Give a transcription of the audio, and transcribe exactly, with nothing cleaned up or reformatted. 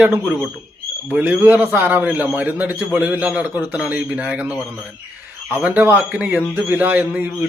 കുരുപൊട്ടും. വെളിവ് പറഞ്ഞ സാധനം അവനില്ല. മരുന്നടിച്ച് വെളിവില്ലാണ്ട് നടക്കൊരുത്തനാണ് ഈ വിനായകൻ എന്ന് പറയുന്നവൻ. അവന്റെ വാക്കിന് എന്ത് വില എന്ന് ഈ.